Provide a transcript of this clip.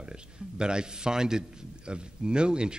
It. But I find it of no interest.